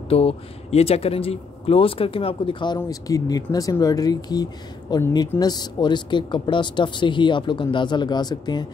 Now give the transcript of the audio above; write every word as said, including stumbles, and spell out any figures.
तो ये चेक करें जी, क्लोज़ करके मैं आपको दिखा रहा हूँ इसकी नीटनेस एम्ब्रॉयडरी की और नीटनेस और इसके कपड़ा स्टफ़ से ही आप लोग अंदाज़ा लगा सकते हैं।